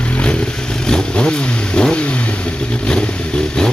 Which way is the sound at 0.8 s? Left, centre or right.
Centre.